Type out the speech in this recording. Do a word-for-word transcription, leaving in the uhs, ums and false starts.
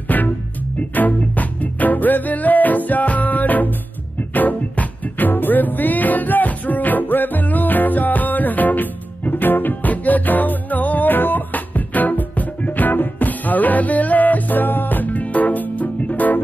Revelation, reveal the true revolution. If you don't know, a revelation.